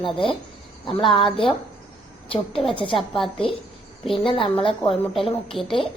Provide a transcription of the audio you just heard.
നമ്മൾ ആദ്യം ചുട്ട് വെച്ച ചപ്പാത്തി, പിന്നെ നമ്മൾ കോഴിമുട്ടയിൽ മുക്കിയിട്ട്.